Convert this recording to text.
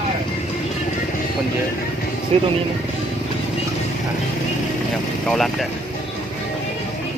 คนเยอะ ซื้อตรงนี้ไหม อ่ะ เนี่ยเกาลัดอะ